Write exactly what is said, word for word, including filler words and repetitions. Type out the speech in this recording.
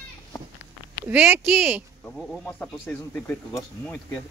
Vem aqui. Eu vou, vou mostrar pra vocês um tempero que eu gosto muito, que é